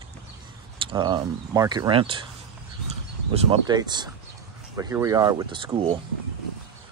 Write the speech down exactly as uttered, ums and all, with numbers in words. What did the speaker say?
Um, market rent with some updates. But here we are with the school.